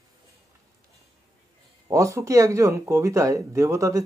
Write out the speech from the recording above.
অসুখী একজন কবিতায় দেবতাদের।